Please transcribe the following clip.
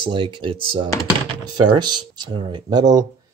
Like it's ferrous. All right, metal.